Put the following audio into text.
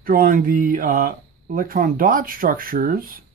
Drawing the electron dot structures.